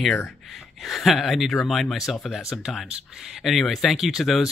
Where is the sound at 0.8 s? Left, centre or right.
Centre.